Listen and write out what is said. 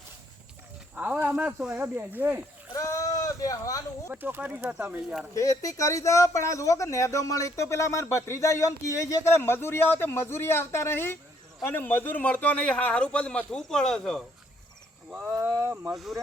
આવો, અમે સોયા બેસીએ. અરે, બેહવાનું હું? તો કરી છે તમે યાર. ખેતી કરી દો, પણ આ જુઓ કે નેદો મળે. એક તો પેલા મારા ભત્રીજા યોન કીએ છે કે મજૂરી આવે તે મજૂરી આવતા નહીં અને મજૂર મળતો નહીં. હારું પછી મથવું પડે છે. હવે મજૂરે.